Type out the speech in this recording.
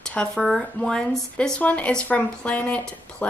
Tougher ones. This one is from Planet.